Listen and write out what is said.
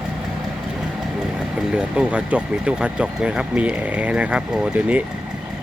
นี่ครับเป็นเรือตู้กระจกมีตู้กระจกนะครับ มีแอร์นะครับ โอ้เดี๋ยวนี้